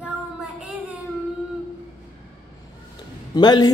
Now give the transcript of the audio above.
يومئذ. ملهي.